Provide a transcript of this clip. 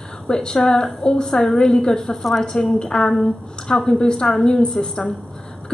Which are also really good for fighting, helping boost our immune system.